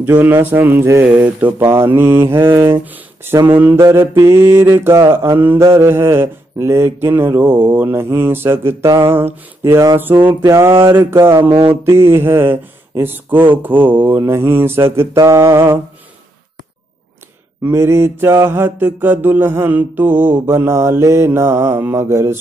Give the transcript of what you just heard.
जो न समझे तो पानी है। समुंदर पीर का अंदर है, लेकिन रो नहीं सकता। ये आंसू प्यार का मोती है, इसको खो नहीं सकता। मेरी चाहत का दुल्हन तू बना लेना, मगर।